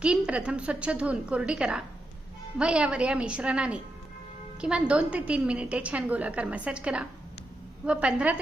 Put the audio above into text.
skin प्रथम स्वच्छ धुवून कोरडी करा व यावर या मिश्रणाने किमान 2 ते 3 मिनिटे छान गोलाकार मसाज करा व 15 ते